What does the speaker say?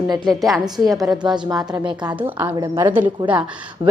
ఉన్నట్లయితే అనసూయ భరద్వాజ్ మాత్రమే కాదు, ఆవిడ మరదలు కూడా.